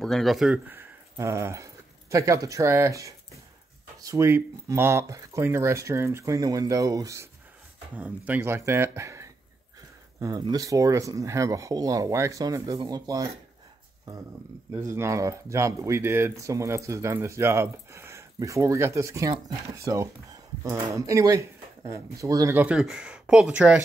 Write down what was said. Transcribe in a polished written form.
We're going to go through, take out the trash, sweep, mop, clean the restrooms, clean the windows, things like that. This floor doesn't have a whole lot of wax on it, doesn't look like. This is not a job that we did. Someone else has done this job before we got this account. So anyway, so we're going to go through, pull the trash.